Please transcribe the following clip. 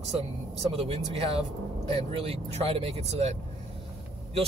some of the wins we have and really try to make it so that you'll